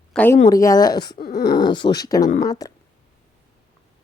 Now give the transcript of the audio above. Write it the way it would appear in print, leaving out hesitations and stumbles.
കൈ മുറിയാതെ സൂക്ഷിക്കണമെന്ന് മാത്രം.